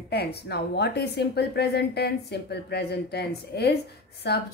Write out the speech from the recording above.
Tense. Now what is simple present tense? Simple present tense is subject.